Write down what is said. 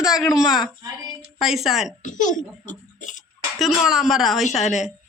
ഇതാക്കണുമ്മാ ഫൈസാൻ തിന്നോളാൻ പറ ഫൈസാന്.